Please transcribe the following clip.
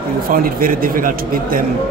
We found it very difficult to beat them.